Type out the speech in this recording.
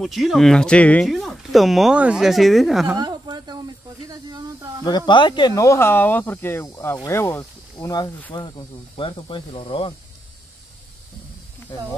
Mochila. Sí. Tomó, así dice, ajá. Lo que pasa es que enoja a vos porque a huevos uno hace sus cosas con su esfuerzo, pues, y lo roban.